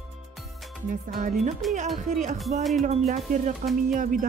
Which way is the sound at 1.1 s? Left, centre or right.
Right.